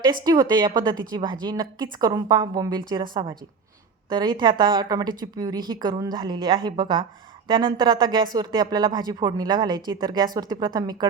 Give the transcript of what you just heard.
Tasty होते या पद्धतीची भाजी, नक्कीच करून पहा बोंबीलची रस्सा भाजी. तर इथे आता टोमॅटोची प्युरी ही करून झालेली आहे बघा. त्यानंतर आता गॅसवरती आपल्याला भाजी फोडणीला घालायची. तर गॅसवरती प्रथम मी